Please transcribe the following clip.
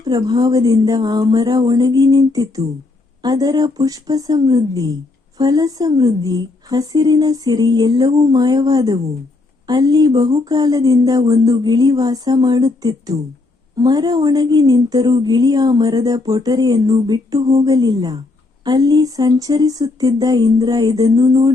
ಪ್ರಭಾವದಿಂದ ಆ ಮರ ಒಣಗಿ ನಿಂತಿತು. ಅದರ ಪುಷ್ಪಸಮೃದ್ಧಿ, ಫಲಸಮೃದ್ಧಿ, ಹಸಿರಿನ ಸಿರಿ ಎಲ್ಲವೂ ಮಾಯವಾದವು. ಅಲ್ಲಿ ಬಹುಕಾಲದಿಂದ ಒಂದು ಗಿಳಿ ವಾಸ ಮಾಡುತ್ತಿತ್ತು. ಮರ ಒಣಗಿ ನಿಂತರೂ ಗಿಳಿ ಆ ಮರದ ಪೊಟರೆಯನ್ನು ಬಿಟ್ಟು ಹೋಗಲಿಲ್ಲ. ಅಲ್ಲಿ ಸಂಚರಿಸುತ್ತಿದ್ದ ಇಂದ್ರ ಇದನ್ನು.